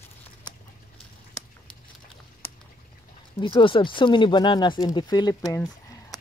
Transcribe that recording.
Because of so many bananas in the Philippines.